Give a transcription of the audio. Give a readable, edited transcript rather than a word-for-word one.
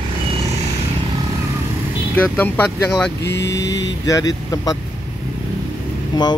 Ke tempat yang lagi jadi tempat mau